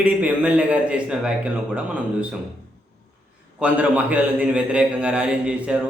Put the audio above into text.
TDP MLA గారు చేసిన వ్యాఖ్యలను కూడా మనం చూసాం. కొందరు మహిళలు దీని వ్యతిరేకంగా ర్యాలీలు చేశారు.